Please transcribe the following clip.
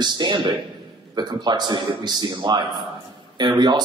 Understanding the complexity that we see in life. And we also